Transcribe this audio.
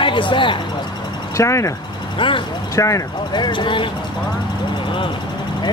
Is that? China. Huh? China. China.